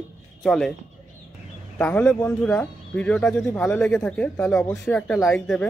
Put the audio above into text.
চলে। তাহলে বন্ধুরা, ভিডিওটা যদি ভালো লেগে থাকে তাহলে অবশ্যই একটা লাইক দেবেন।